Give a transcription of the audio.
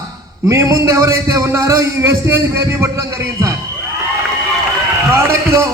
మీ ముందు ఎవరైతే ఉన్నారో ఈ వెస్టేజ్ బేబీ పుట్టడం జరిగింది సార్. ప్రోడక్ట్.